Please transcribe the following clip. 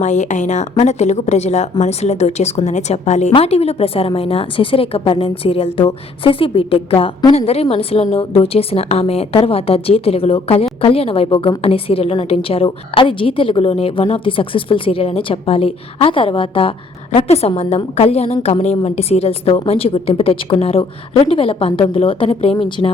అమ్మాయి అయినా మన తెలుగు ప్రజల మనసులను దోచేసుకుందనే చెప్పాలి. మా టీవీలో ప్రసారమైన శశిరేఖ పరిణయం సీరియల్తో శశి బీటెక్ గా మనందరి మనసులను దోచేసిన ఆమె తర్వాత జీ తెలుగులో కళ్యాణ వైభోగం అనే సీరియల్లో నటించారు. అది జీ తెలుగులోనే one of the successful serial అనే చెప్పాలి. ఆ తర్వాత రక్త సంబంధం, కళ్యాణం కమనీయం వంటి సీరియల్స్ తో మంచి గుర్తింపు తెచ్చుకున్నారు. 2019లో తను ప్రేమించిన